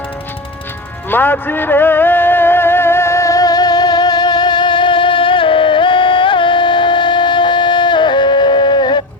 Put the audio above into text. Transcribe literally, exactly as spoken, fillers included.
মাঝি রে।